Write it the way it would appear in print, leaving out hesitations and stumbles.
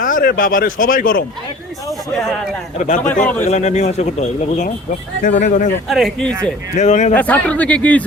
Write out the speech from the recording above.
আরে বাবারে, সবাই গরম। আরে বাদ দে তো, এগুলা নিয়ে মীমাংসা করতে হয়, এগুলো বুঝো না। নিয়ে যাও, নিয়ে যাও, নিয়ে যাও। আরে কি হয়েছে? নিয়ে যাও, নিয়ে যাও। ছাত্র থেকে কি হয়েছে?